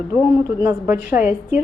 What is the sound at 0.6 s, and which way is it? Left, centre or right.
Speech, centre.